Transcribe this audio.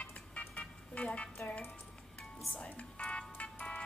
reactor design.